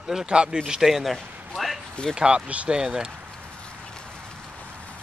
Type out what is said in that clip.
There's a cop, dude. Just stay in there. What? There's a cop. Just stay in there.